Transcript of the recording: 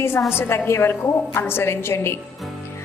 సమస్య తగ్గే వరకు అనుసరించండి.